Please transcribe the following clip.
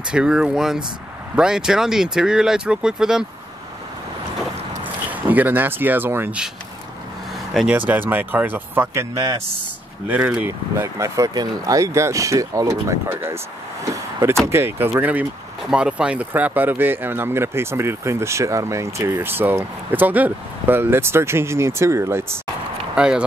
Interior ones. Brian, turn on the interior lights real quick for them. You get a nasty ass orange. And yes, guys, my car is a fucking mess. Literally, like my fucking, I got shit all over my car, guys. But it's okay, because we're gonna be modifying the crap out of it, and I'm gonna pay somebody to clean the shit out of my interior. So it's all good. But let's start changing the interior lights. All right, guys.